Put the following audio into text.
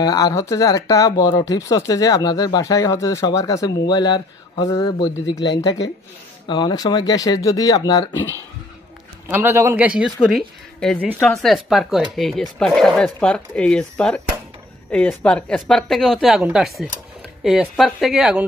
আর হচ্ছে যে আরেকটা বড় টিপস হচ্ছে যে আপনাদের বাসায় হচ্ছে যে সবার কাছে মোবাইল আর হচ্ছে যে বৈদ্যুতিক লাইন থাকে। অনেক সময় গ্যাসের যদি আপনার আমরা যখন গ্যাস ইউজ করি এই জিনিসটা হচ্ছে স্পার্ক করে, এই স্পার্ক, সাদা স্পার্ক, এই স্পার্ক, এই স্পার্ক, স্পার্ক থেকে হচ্ছে আগুনটা আসছে, এই স্পার্ক থেকে আগুন।